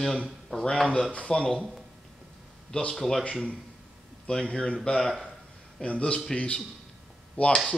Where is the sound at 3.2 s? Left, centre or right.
Left.